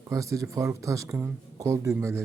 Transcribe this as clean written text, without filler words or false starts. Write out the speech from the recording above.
Gazeteci Faruk Taşkın'ın kol düğmeleri.